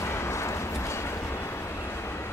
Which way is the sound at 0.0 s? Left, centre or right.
Left.